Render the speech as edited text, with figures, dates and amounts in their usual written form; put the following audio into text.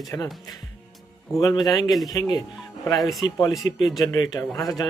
है ना। गूगल में जाएंगे, लिखेंगे privacy policy page generator, वहाँ से।